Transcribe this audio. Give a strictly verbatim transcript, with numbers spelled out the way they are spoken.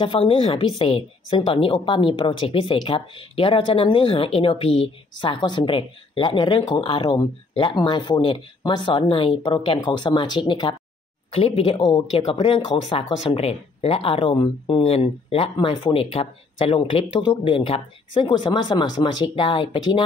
จะฟังเนื้อหาพิเศษ ซึ่งตอนนี้โอป้ามีโปรเจกต์พิเศษครับ เดี๋ยวเราจะนำเนื้อหา เอ็น แอล พี ศาสตร์ความสำเร็จ และในเรื่องของอารมณ์ และ Mindfulness มาสอนในโปรแกรมของสมาชิกนะครับ คลิปวิดีโอเกี่ยวกับเรื่องของศาสตร์ความสำเร็จ และอารมณ์ เงิน และ Mindfulness ครับ จะลงคลิปทุกๆเดือนครับ ซึ่งคุณสามารถสมัครสมาชิกได้ไปที่หน้า